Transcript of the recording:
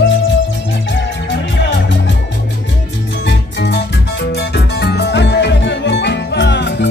Arriba.